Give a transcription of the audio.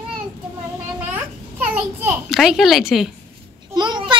काय खेळायचे?